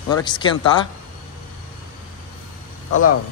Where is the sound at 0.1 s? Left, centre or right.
Centre.